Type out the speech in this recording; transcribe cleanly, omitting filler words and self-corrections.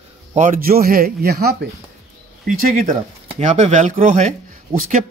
और जो है यहाँ पे पीछे की तरफ यहाँ पे वेलक्रो है, उसके